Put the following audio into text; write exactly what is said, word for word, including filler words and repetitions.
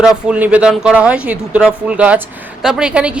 ফুল নিবেদন করা হয়, সেই ধুতরা ফুল গাছ। তারপরে এখানে কি।